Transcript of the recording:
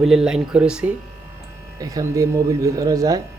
মোবিলের line করেছি, এখান দিয়ে মোবিল ভিতরে যায়।